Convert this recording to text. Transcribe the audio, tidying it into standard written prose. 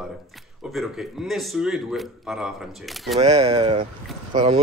Ovvero che nessuno dei due parlava francese. Secondo me farà molto.